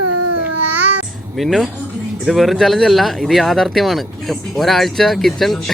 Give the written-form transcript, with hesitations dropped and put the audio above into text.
മിന്നു, ഇത് വെറും ചലഞ്ചല്ല, ഇത് യാഥാർത്ഥ്യമാണ്. ഒരാഴ്ച കിച്ചൺ.